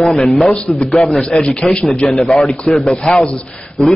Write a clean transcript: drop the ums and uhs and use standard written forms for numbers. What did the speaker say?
And most of the governor's education agenda have already cleared both houses.